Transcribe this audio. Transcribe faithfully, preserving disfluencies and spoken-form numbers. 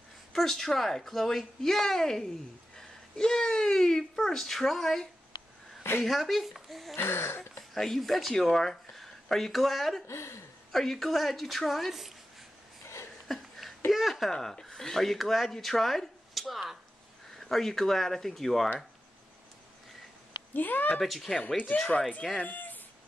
First try, Chloe. Yay! Yay! First try. Are you happy? Uh, you bet you are. Are you glad? Are you glad you tried? Yeah. Are you glad you tried? Are you glad? I think you are. Yeah. I bet you can't wait to try again.